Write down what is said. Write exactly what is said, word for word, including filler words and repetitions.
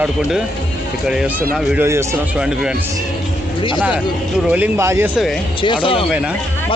ఆడుకుంటూ ఇక్కడ చేస్తున్నా, వీడియో చేస్తున్నా చూడండి ఫ్రెండ్స్. అన్న, నువ్వు రోలింగ్ బాగా చేస్తావే. చేస్తాను. ఆడోళ్ళ పైన.